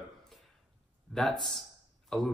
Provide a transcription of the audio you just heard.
That's a little